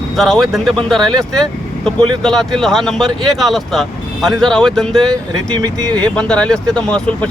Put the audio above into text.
जर अवैध धंदे बंद राहिले असते तर पोलीस दलातील हा नंबर 1 आला असता आणि जर अवैध धंदे, रेती मिती हे बंद राहिले असते तर महसूल.